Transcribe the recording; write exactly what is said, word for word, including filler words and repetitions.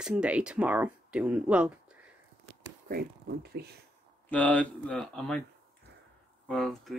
Day tomorrow. Doing well. Graham won't be. No, no, I might. Well, the.